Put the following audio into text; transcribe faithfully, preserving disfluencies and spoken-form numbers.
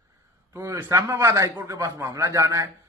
तो इस्लामाबाद हाईकोर्ट के पास मामला जाना है।